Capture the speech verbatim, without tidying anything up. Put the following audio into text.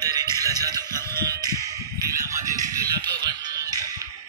केला जादू मंतर, दिलामध्ये उठला बवंडर.